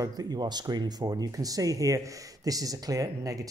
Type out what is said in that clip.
That you are screening for. And you can see here, this is a clear negative.